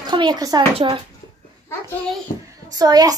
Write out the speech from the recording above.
Come here, Cassandra. Okay. So yes.